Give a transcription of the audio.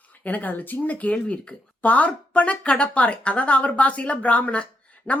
எனக்கு அதுல சின்ன கேள்வி இருக்கு. பார்ப்பன கடப்பாறை, அதாவது அவர் பாஷையில பிராமண, நம்ம